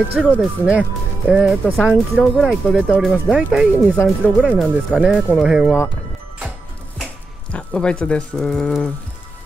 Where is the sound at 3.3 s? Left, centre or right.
Centre.